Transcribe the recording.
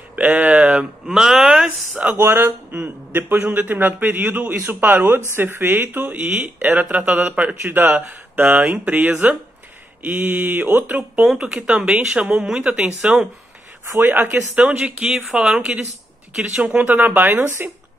Mas agora, depois de um determinado período, isso parou de ser feito e era tratado a partir da empresa. E outro ponto que também chamou muita atenção foi a questão de que falaram que eles tinham conta na Binance.